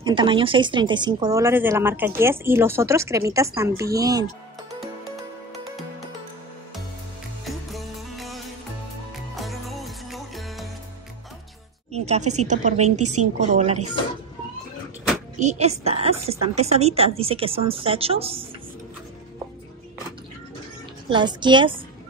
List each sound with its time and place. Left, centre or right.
0.0 s speech: centre
4.7 s music: centre
7.4 s music: centre
11.9 s music: right
12.4 s a woman's voice: right
15.3 s a woman's voice: right
21.1 s speech: centre